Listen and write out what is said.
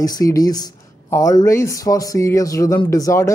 ICDs always for serious rhythm disorder?